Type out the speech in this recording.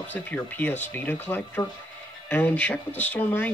If you're a PS Vita collector, and check with the store manager.